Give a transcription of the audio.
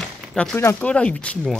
야, 그냥 끄라, 이 미친놈아.